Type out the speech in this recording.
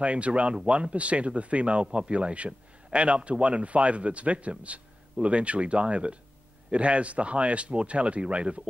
Claims around 1% of the female population, and up to 1 in 5 of its victims will eventually die of it. It has the highest mortality rate of